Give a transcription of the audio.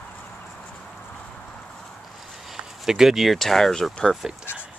The Goodyear tires are perfect.